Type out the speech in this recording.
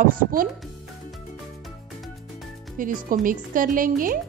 Spoon. फिर इसको mix कर लेंगे।